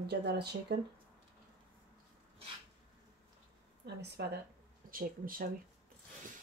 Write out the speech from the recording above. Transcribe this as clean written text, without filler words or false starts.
Cedara çêkin. Em ê sibe de çêkim şewî.